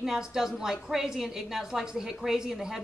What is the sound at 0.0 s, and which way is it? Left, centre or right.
A woman's voice, centre.